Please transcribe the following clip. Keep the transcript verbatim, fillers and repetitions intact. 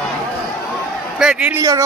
બે ટીલીઓ.